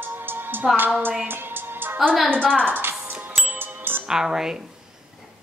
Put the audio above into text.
Balling. Oh no, the box. All right.